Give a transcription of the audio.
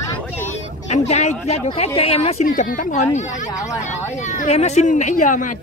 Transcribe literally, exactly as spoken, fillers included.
Anh trai ra chỗ khác cho em nó xin chụp tấm hình. Em nó xin nãy giờ mà.